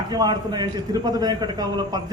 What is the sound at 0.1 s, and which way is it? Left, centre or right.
A man's voice, centre.